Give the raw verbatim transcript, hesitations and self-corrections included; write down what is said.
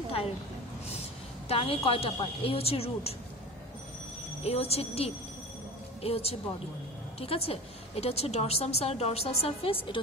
Thyroid gland. টাঙের কয়টা part? এই হচ্ছে রুট, এই হচ্ছে টিপ, এই হচ্ছে বডি, ঠিক আছে? এটা হচ্ছে dorsum sir dorsal surface, এটা।